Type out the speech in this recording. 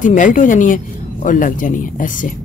Melt हो जानी है और लग जानी है ऐसे।